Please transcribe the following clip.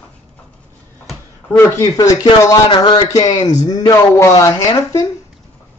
Rookie for the Carolina Hurricanes, Noah Hanifin.